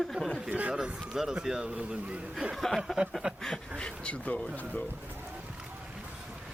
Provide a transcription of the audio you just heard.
Окей, зараз я зрозумію. Чудово, чудово.